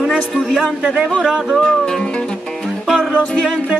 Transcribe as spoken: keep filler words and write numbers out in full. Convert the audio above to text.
Un estudiante devorado por los dientes.